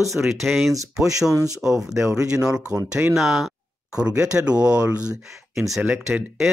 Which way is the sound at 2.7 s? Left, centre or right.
Right.